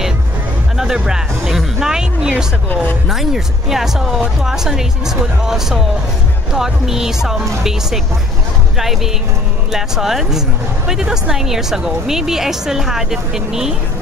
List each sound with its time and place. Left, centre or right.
0.7 s music: centre
3.1 s a woman's voice: centre